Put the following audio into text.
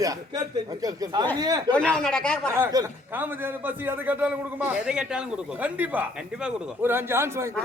கேட்டு கேளு, கேளு. சாமியே. ஒண்ணா உன்னோட கேட்க போறேன். காமதேனு பஸ் எதை கேட்டாலும் கொடுக்குமா? எதை கேட்டாலும் கொடுக்கும். கண்டிப்பா. கண்டிப்பா கொடுக்கும். ஒரு 5 ஆன்ஸ் வாங்கி.